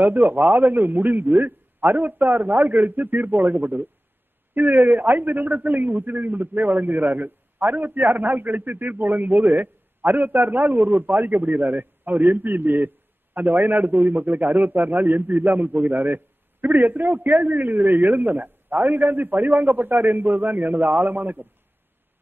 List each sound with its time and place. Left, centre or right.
0.0 s a man's voice: right